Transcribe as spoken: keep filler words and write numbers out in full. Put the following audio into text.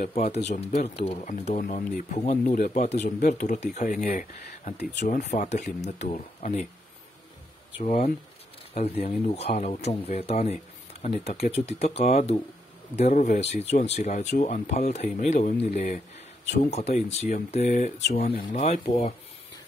Pa te zawn ber tur ani dawn lawm ni? Phungan nu leh pa te zawn ber tur a tih kha enge an tih chuan fate hlimna tur ani. Chuan Lalhniangi nu kha lo tawng ve ta ni. Ani take chuti taka duh der ve si chuan silai chu an phal thei mai lo em ni le? Chhungkhata insiam te chuan englai pawha.